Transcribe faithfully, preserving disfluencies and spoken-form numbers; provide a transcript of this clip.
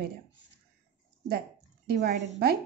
വരിക. Then divided by.